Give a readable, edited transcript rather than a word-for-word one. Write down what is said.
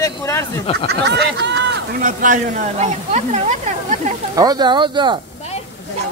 De curarse. No sé. Una atrás y una adelante. Otra, otra, otra. Otra, otra.